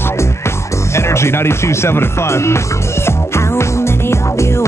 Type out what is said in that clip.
Energy 92.7 at 5. How many of you?